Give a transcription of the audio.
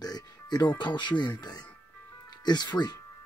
It don't cost you anything. It's free.